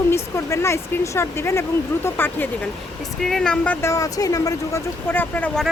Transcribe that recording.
Miss করবেন না, screenshot দিবেন এবং দ্রুত পাঠিয়ে দিবেন। স্ক্রিনে নাম্বার দেওয়া আছে, এই নাম্বারে যোগাযোগ করে আপনারা অর্ডার।